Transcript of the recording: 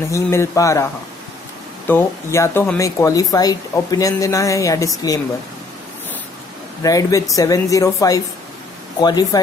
नहीं मिल पा रहा, तो या तो हमें क्वालिफाइड ओपिनियन देना है या disclaimer. Read with 705, qualified.